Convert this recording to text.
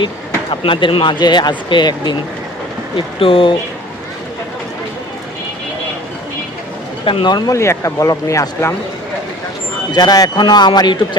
আপনাদের মাঝে আজকে একদিন একটু একটা নর্মালি একটা ব্লগ নিয়ে আসলাম। যারা এখনও আমার ইউটিউব।